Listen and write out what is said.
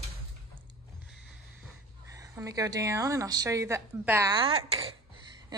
Let me go down and I'll show you the back.